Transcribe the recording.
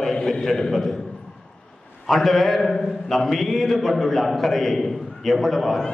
பெற்றெடுப்பது. ஆண்டவர் நம் மீது கொண்டுள்ள அக்கறையை எவ்வளவு.